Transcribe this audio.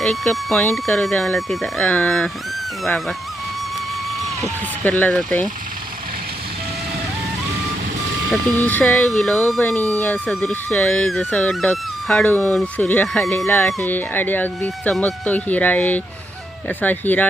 एक पॉईंट करू द्या मला तिथं. वा वा, खूप फिसकरला जात आहे. अतिशय विलोभनीय असं दृश्य आहे, जसं ढग फाडून सूर्य आलेला आहे आणि अगदी चमकतो हिरा आहे असा हिरा.